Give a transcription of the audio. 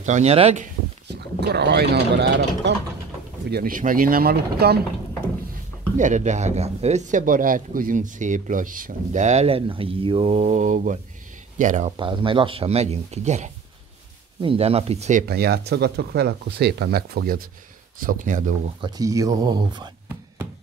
Tanyereg, akkor a hajnalban ráraktam, ugyanis megint nem aludtam. Gyere, drágám, összebarátkozunk szép lassan, de na jó van. Gyere, apáz, majd lassan megyünk ki, gyere. Minden nap itt szépen játszogatok vele, akkor szépen meg fogod szokni a dolgokat. Jó van.